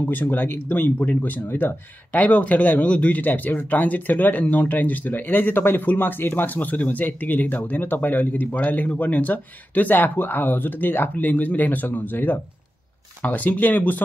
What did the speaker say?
क्वेसनको लागि एकदमै important question हो है त। Type of theodolite भनेको दुईवटा टाइप्स, एउटा ट्रान्जिट थियोडोलाइट अनि non transit theodolite. यसलाई चाहिँ तपाईँले फुल मार्क्स 8 मार्क्समा सोध्यो भने चाहिँ यत्तिकै लेख्दा हुँदैन, तपाईँले अलिकति बढाएर लेख्नुपर्ने हुन्छ। त्यो चाहिँ आफू हजुरले आफ्नो ल्याङ्ग्वेजमा लेख्न सक्नुहुन्छ है त। अब सिम्पली हामी बुझ्छौँ।